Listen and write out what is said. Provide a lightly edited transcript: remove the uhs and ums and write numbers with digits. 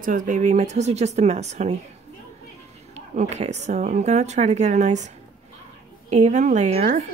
Toes, baby. My toes are just a mess, honey. Okay, so I'm going to try to get a nice even layer.